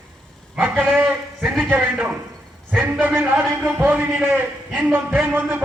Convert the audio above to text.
மக்களே சிந்திக்க வேண்டும். செந்தமிழ் நாடு என்றும் போதினிலே இன்பம் தேன் வந்து.